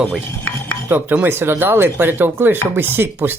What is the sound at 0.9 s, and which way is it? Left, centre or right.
Speech, right.